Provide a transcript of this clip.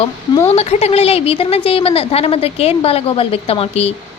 മൂന്ന് ഘട്ടങ്ങളിലായി വിതരണം ചെയ്യുമെന്ന് ധനമന്ത്രി കെ.എൻ. ബാലഗോപാൽ വ്യക്തമാക്കി.